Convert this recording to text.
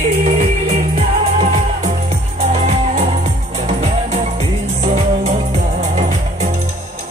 Літа, для мене ти золота.